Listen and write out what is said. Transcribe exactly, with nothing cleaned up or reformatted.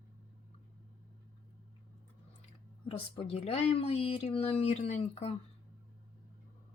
Розподіляємо її рівномірненько.